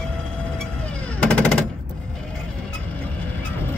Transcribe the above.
(no speech)